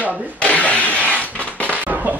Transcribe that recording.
안 돼?